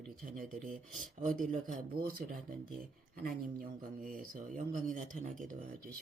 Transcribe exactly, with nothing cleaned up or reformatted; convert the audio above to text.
우리 자녀들이 어디를 가 무엇을 하든지 하나님 영광 위해서 영광이 나타나게 도와주시고.